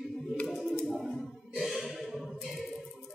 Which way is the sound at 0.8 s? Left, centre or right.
Centre.